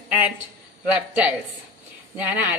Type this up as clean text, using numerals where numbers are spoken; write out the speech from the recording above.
And reptiles. ഞാൻ.